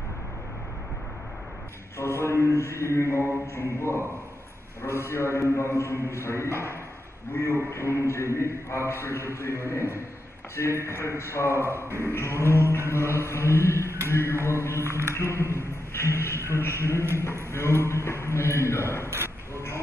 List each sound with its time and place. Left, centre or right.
2.2 s a man's voice: left
5.1 s a man's voice: left
6.5 s a man's voice: right
7.4 s a man's voice: left
10.7 s a man's voice: right
11.0 s a man's voice: left
11.5 s a man's voice: right
12.1 s a man's voice: left
12.6 s a man's voice: right
12.9 s a man's voice: left
14.8 s a man's voice: right
15.1 s a man's voice: left
19.0 s a sound: right